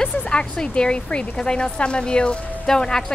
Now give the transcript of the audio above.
This is actually dairy-free because I know some of you don't actually